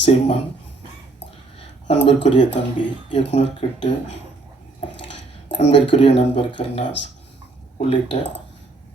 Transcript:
சீமான், அன்பிற்குரிய தம்பி இயக்குனர் கிட்டு, அன்பிற்குரிய நண்பர் கருணாஸ் உள்ளிட்ட.